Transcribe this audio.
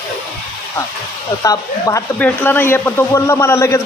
हां, आता भात भेटला नाही आहे, पण तो बोलला मला लगेच.